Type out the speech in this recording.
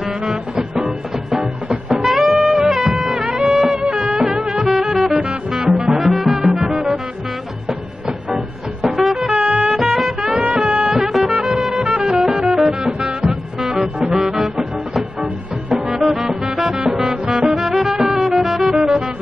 (no speech)